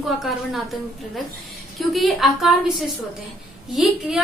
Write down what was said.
को आकार वर्ण आतंक प्रेरक, क्योंकि ये आकार विशिष्ट होते हैं। ये क्रिया।